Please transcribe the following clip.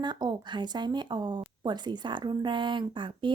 น้าอก หายใจไม่ออก ปวดศีรษะรุนแรง ปากเบี้ยว